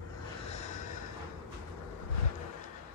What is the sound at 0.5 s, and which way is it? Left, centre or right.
Snort, centre.